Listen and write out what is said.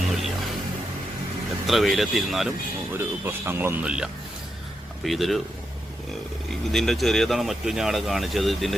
ഒന്നുമില്ല. എത്ര വെയിലത്തിരുന്നാലും ഒരു പ്രശ്നങ്ങളൊന്നുമില്ല. അപ്പോൾ ഇതിന്റെ ചെറിയതാണ് മറ്റു ഞാൻ അവിടെ കാണിച്ചത്. ഇതിന്റെ.